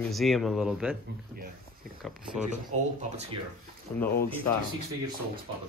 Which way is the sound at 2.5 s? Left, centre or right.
Right.